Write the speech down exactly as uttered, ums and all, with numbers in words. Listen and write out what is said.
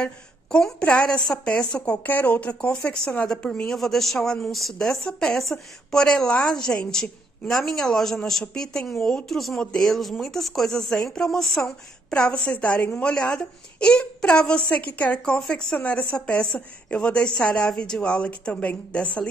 Comprar essa peça ou qualquer outra confeccionada por mim, eu vou deixar o anúncio dessa peça. Porém, lá, gente, na minha loja na Shopee tem outros modelos, muitas coisas em promoção para vocês darem uma olhada. E para você que quer confeccionar essa peça, eu vou deixar a videoaula aqui também dessa